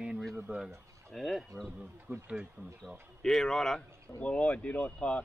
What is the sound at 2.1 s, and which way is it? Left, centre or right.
Speech, right.